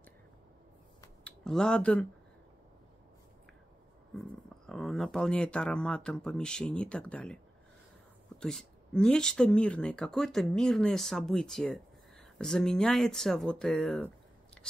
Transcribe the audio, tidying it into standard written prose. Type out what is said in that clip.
Ладан наполняет ароматом помещение и так далее. То есть нечто мирное, какое-то мирное событие заменяется вот.